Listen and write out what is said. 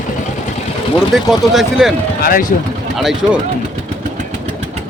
মুরব্বী কত চাইছিলেন? 250। 250।